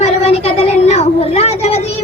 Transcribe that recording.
మరువని కథలెన్నో హుర్రాజవ.